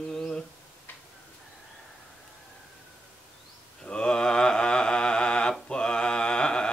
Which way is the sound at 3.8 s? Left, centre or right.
Centre.